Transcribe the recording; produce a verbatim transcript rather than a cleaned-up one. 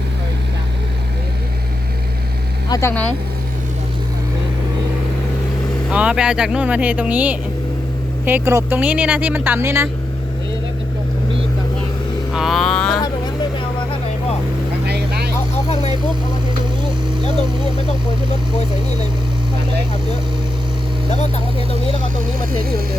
เอาจากไหน อ๋อ ไปเอาจากนู่นมาเทตรงนี้ เทกลบตรงนี้นี่นะที่มันต่ำนี่นะ นี่แล้วกระจกตรงนี้ต่าง อ๋อ ถ้าทำอย่างนั้นไม่ไปเอามาข้างในพ่อ ข้างในก็ได้ เอาเอาข้างในปุ๊บเอามาเทตรงนี้ แล้วตรงนี้ไม่ต้องโกยขึ้นรถโกยใส่นี่เลยไม่ต้องทำเยอะ แล้วก็ตักมาเทตรงนี้แล้วก็ตรงนี้มาเทนี่เหมือนเดิม.